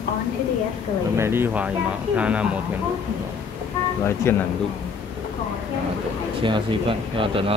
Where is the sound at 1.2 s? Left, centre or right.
Centre.